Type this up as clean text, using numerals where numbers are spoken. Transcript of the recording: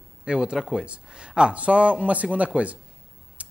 É outra coisa. Ah, só uma segunda coisa.